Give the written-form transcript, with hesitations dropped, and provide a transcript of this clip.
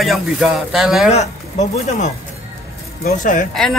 Yang bisa teler. Bumbunya mau? Nggak usah ya? Enak.